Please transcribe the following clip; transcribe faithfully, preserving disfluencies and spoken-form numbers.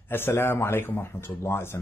Assalamu alaikum wa rahmatullah. It's